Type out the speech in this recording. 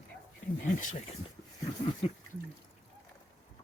Give me a second.